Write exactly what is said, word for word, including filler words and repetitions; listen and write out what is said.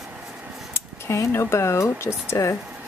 Okay, no bow, just a